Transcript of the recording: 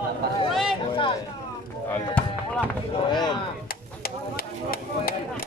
Poin.